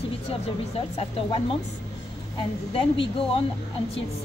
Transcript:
Of the results after 1 month, and then we go on until.